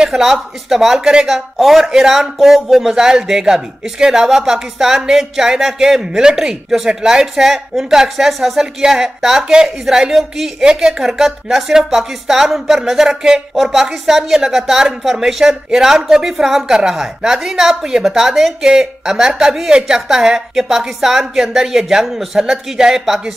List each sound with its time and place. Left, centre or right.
0.0 s speech: centre